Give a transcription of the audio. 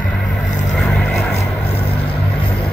(no speech)